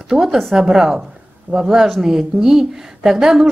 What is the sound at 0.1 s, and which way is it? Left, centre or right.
Speech, centre.